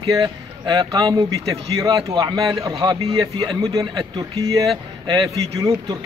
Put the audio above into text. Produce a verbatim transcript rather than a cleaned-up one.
قاموا بتفجيرات وأعمال إرهابية في المدن التركية في جنوب تركيا.